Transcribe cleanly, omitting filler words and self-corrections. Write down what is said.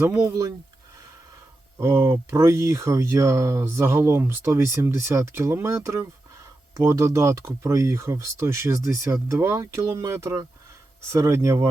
Замовлень. Проїхав я загалом 180 кілометрів. По додатку проїхав 162 кілометри. Середня